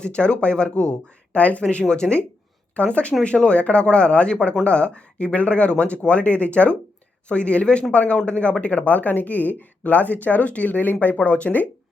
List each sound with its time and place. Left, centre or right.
0.0 s speech: left
1.6 s speech: centre